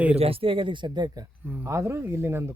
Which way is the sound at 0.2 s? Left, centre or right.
Right.